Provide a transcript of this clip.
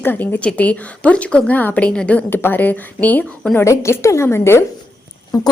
சித்தி, புரிஞ்சுக்கோங்க அப்படின்னதும், இங்க பாரு, நீ உன்னோட கிஃப்ட் எல்லாம் வந்து